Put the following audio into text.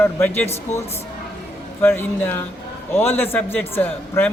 Budget schools for in all the subjects, primary.